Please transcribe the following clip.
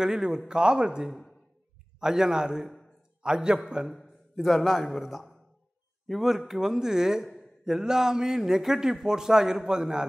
இவர் காவல் தெய்வம். ஐயனார், ஐயப்பன் இதெல்லாம் இவர் தான். இவருக்கு வந்து எல்லாமே நெகட்டிவ் ஃபோர்ஸாக இருப்பதனால.